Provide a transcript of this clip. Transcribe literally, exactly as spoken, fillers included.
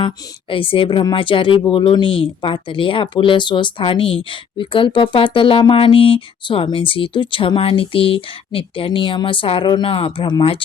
ऐसे ब्रह्मचारी बोलोनी पातले आपुल्या स्वस्थानी. विकल्प पातला मानी स्वामींसी तुच्छ मानिती. नित्य नियम सारोन ब्रह्मचारी.